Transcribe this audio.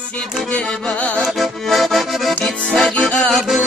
Щиб бугеб? Дицаги абу.